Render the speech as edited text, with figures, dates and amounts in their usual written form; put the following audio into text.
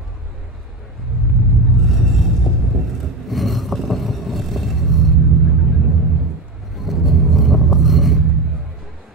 (no speech)